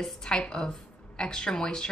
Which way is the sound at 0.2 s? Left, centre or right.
Left.